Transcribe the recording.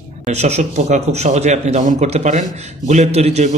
শোষক পোকা খুব সহজে আপনি দমন করতে পারেন। গুলের তৈরি জৈব।